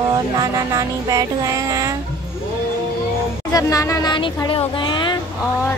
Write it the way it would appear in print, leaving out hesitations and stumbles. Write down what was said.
और नाना नानी बैठ गए हैं। जब नाना नानी खड़े हो गए हैं और।